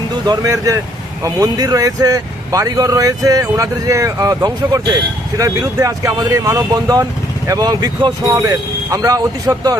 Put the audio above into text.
হিন্দু ধর্মের যে মন্দির রয়েছে, বাড়িঘর রয়েছে, ওনাদের যে ধ্বংস করছে, সেটার বিরুদ্ধে আজকে আমাদের এই মানববন্ধন এবং বিক্ষোভ সমাবেশ। আমরা অতি সত্বর।